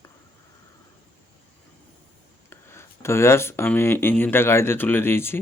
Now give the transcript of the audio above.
তো ভিউয়ার্স, আমি ইঞ্জিনটা গাড়িতে তুলে দিয়েছি।